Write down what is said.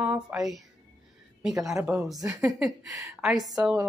Off, I make a lot of bows. I sew a